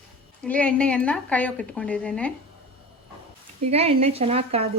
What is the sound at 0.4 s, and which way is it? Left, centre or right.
A woman's voice, centre.